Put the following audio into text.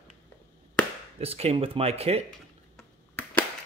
This came with my kit.